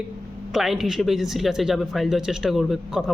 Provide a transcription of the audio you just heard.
Client হিসেবে এজেন্সির কাছে যাবে, ফাইল দেওয়ার চেষ্টা করবে, কথা।